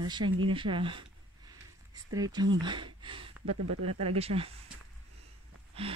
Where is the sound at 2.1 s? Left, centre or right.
Centre.